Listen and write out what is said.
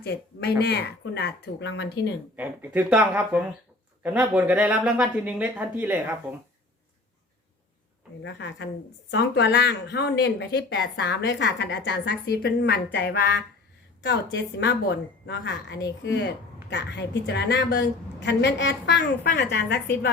7ไม่แน่ คุณอาจถูกรางวัลที่หนึ่ง ถูกต้องครับผมกันว่าบนก็ได้รับรางวัลที่หนึ่งเลยทันทีเลยครับผม เห็นแล้วค่ะคันสองตัวล่างเฮาเน้นไปที่83เลยค่ะคันอาจารย์ศักดิ์ศรีเพิ่นมั่นใจว่า97สิมาบนเนาะค่ะ อันนี้คือกะให้พิจารณาเบิ่งคันแม่นแอดฟังอาจารย์ศักดิ์สิทธิ์ว่า